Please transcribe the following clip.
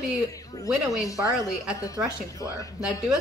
Be winnowing barley at the threshing floor. Now do